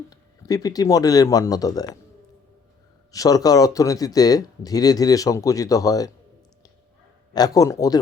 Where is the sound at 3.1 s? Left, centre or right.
Centre.